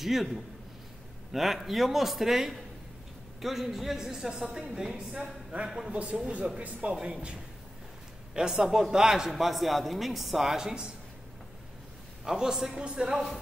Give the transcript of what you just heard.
Né? E eu mostrei que hoje em dia existe essa tendência, né, quando você usa principalmente essa abordagem baseada em mensagens, a você considerar o